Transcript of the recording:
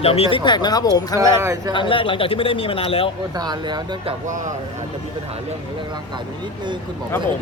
อยากมีซิกแพคนะครับผมครั้งแรก ใช่ใช่ ครั้งแรกหลังจากที่ไม่ได้มีมานานแล้ว ก็นานแล้วเนื่องจากว่าอาจจะมีปัญหาเรื่องร่างกายนิดนึงคุณหมอ ครับผม